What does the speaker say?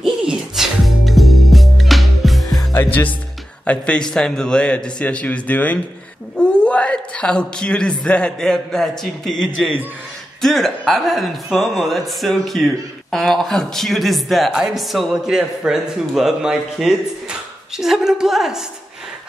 Idiot. I FaceTimed Alayah to see how she was doing. What? How cute is that? They have matching PJs. Dude, I'm having FOMO. That's so cute. Oh, how cute is that? I'm so lucky to have friends who love my kids. She's having a blast.